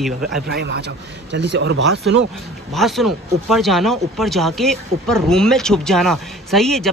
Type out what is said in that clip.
इब्राहिम आ जाओ जल्दी से। और बात सुनो, बात सुनो, ऊपर जाना, ऊपर जाके ऊपर रूम में छुप जाना, सही है। जब।